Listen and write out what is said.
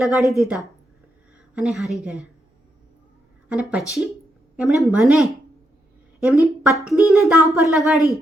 લગાડી દીધા અને હારી ગયા. અને પછી એમણે મને, એમની પત્નીને દાવ પર લગાડી.